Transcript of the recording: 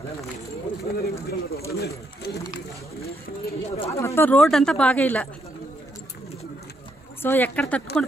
మొత్తం రోడ్ అంతా బాగా ఇలా. సో ఎక్కడ తట్టుకొని.